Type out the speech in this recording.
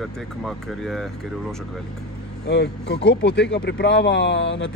Tekma, ker je vložek velik. Kako poteka priprava na